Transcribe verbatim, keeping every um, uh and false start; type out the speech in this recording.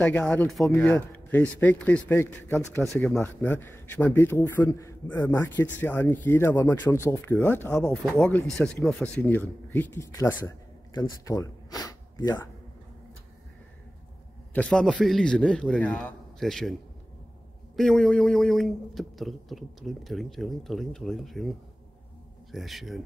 Geadelt von mir. Ja. Respekt, Respekt. Ganz klasse gemacht. Ne? Ich meine, Beethoven äh, mag jetzt ja eigentlich jeder, weil man schon so oft gehört, aber auf der Orgel ist das immer faszinierend. Richtig klasse. Ganz toll. Ja. Das war mal für Elise, ne? Oder wie? Ja. Sehr schön. Sehr schön.